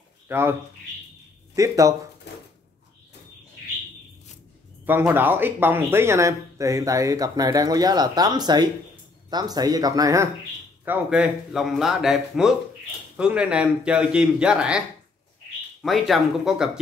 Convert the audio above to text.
Rồi tiếp tục vân hoa đỏ ít bông một tí nha anh em. Thì hiện tại cặp này đang có giá là 8 xị, 8 xị cho cặp này ha. Có ok, lông lá đẹp mướt, hướng đến anh em chơi chim giá rẻ, mấy trăm cũng có cặp.